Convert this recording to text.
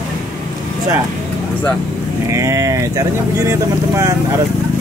Susah. Susah. Nih, caranya begini teman-teman. Harus.